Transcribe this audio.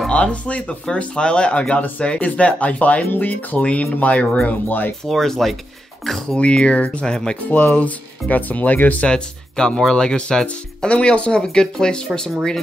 Honestly, the first highlight I got to say is that I finally cleaned my room. Like, floor is like clear. I have my clothes, got some Lego sets, got more Lego sets, and then we also have a good place for some reading.